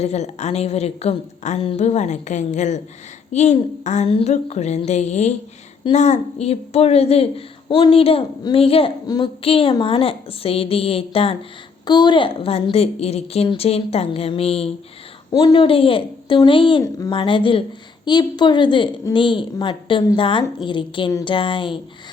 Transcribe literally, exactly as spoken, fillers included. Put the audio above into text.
அனைவருக்கும் அன்பு வணக்கங்கள். என் அன்பு குழந்தையே, நான் இப்பொழுது உன்னிடம் மிக முக்கியமான செய்தியைத்தான் கூற வந்து இருக்கின்றேன் தங்கமே. உன்னுடைய துணையின் மனதில் இப்பொழுது நீ மட்டும்தான் இருக்கின்றாய்.